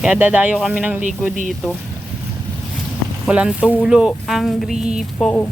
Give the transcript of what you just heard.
Kaya dadayo kami ng ligo dito. Walang tulo ang gripo.